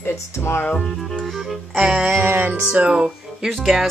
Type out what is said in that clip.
It's tomorrow. And so here's Gaz.